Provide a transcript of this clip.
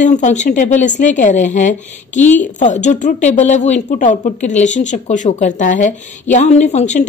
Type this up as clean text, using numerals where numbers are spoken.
हम function table इसलिए कह रहे हैं कि जो ट्रुथ टेबल है वो इनपुट आउटपुट के रिलेशनशिप को शो करता है। यहाँ हमने फंक्शन